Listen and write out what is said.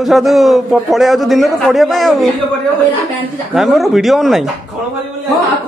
ତୁ ପଳେଇ ଆଉଛୁ ଦିନରେ ପଢିବା ପାଇଁ। ଆଉ ନାଇଁ, ମୋର ଭିଡ଼ିଓ ଅନ୍ ନାହିଁ।